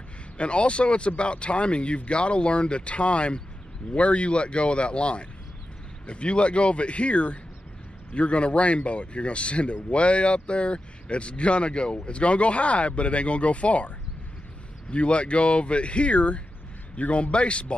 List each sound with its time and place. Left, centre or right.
0.4 s speech: left